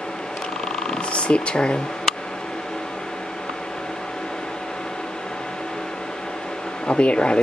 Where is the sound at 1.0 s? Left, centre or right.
Left.